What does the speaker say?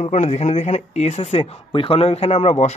যেখানে যেখানে এস আছে ওইখানে ওইখানে আমরা বসাবো।